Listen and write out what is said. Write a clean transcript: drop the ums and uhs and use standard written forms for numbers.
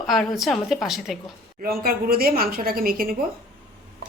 আর হচ্ছে আমাদের পাশে থেকো। লঙ্কার গুঁড়ো দিয়ে মাংসটাকে মেখে নেব।